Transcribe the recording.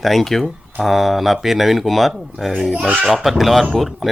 Thank you. నా పేరు నవీన్ కుమార్, మాది ప్రాపర్ దిలావర్పూర్.